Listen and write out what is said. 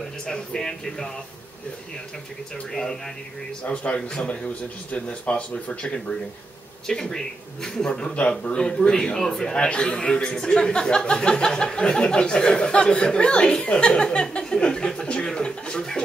And just have a fan kick off. You know, temperature gets over 80, 90 degrees. I was talking to somebody who was interested in this possibly for chicken brooding. Chicken breeding. For the brood. Oh, brooding. Oh, for the hatching and brooding. Really? You have to get the chicken.